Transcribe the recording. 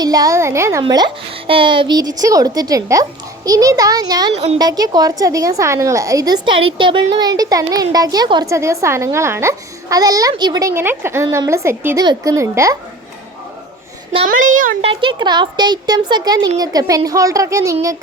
ഇല്ലാതെ തന്നെ നമ്മൾ വിരിച്ച് കൊടുത്തിട്ടുണ്ട്. ഇനി ഇതാ ഞാൻ ഉണ്ടാക്കിയ കുറച്ചധികം സാധനങ്ങൾ, ഇത് സ്റ്റഡി ടേബിളിന് വേണ്ടി തന്നെ ഉണ്ടാക്കിയ കുറച്ചധികം സാധനങ്ങളാണ്. അതെല്ലാം ഇവിടെ ഇങ്ങനെ നമ്മൾ സെറ്റ് ചെയ്ത് വെക്കുന്നുണ്ട്. നമ്മൾ ഈ ഉണ്ടാക്കിയ ക്രാഫ്റ്റ് ഐറ്റംസൊക്കെ നിങ്ങൾക്ക് പെൻ ഹോൾഡറൊക്കെ നിങ്ങൾക്ക്.